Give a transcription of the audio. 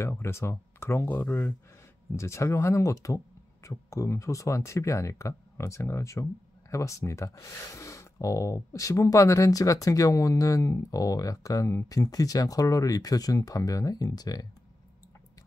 그래서 그런 거를 이제 착용하는 것도 조금 소소한 팁이 아닐까 그런 생각을 좀 해봤습니다. 시분바늘 핸즈 같은 경우는 약간 빈티지한 컬러를 입혀준 반면에 이제